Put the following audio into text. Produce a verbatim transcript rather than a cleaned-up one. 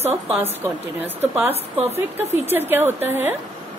Of past continuous. तो past perfect का feature क्या होता है?